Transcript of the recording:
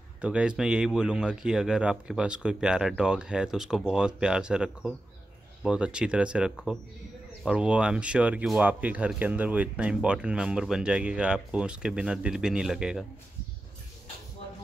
तो गाइस मैं यही बोलूँगा कि अगर आपके पास कोई प्यारा डॉग है तो उसको बहुत प्यार से रखो, बहुत अच्छी तरह से रखो, और वो I am sure कि वो आपके घर के अंदर वो इतना इम्पोर्टेंट मेंबर बन जाएगी कि आपको उसके बिना दिल भी नहीं लगेगा।